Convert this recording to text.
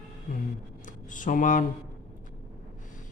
সমান।